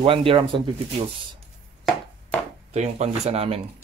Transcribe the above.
1 dirham and 50 fils. Ito yung panggisa namin.